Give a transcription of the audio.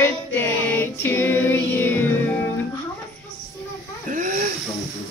Birthday to you. How am I supposed to see my friends?